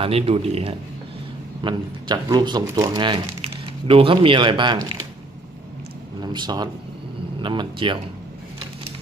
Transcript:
นี่ดูดีฮะ มันจับรูปทรงตัวง่าย ดูครับมีอะไรบ้าง น้ำซอส น้ำมันเจียว